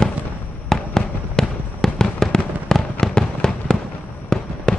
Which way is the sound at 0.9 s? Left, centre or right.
Centre.